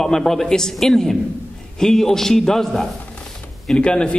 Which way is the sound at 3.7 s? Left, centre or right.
Centre.